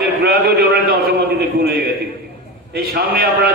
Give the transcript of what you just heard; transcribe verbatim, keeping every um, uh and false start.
প্রয়াত জননেতা অসংগঠিত খুন হয়ে গেছে। এই সামনে আপনারা।